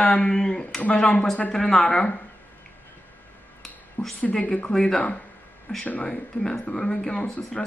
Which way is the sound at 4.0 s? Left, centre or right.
Left.